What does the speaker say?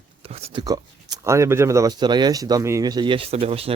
To chcę tylko. A nie będziemy dawać teraz jeść, damy im jeść sobie właśnie.